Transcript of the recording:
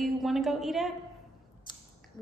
You want to go eat at?